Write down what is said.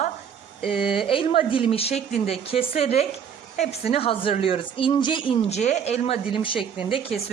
Elma dilimi şeklinde keserek hepsini hazırlıyoruz. İnce ince elma dilimi şeklinde kesiyoruz.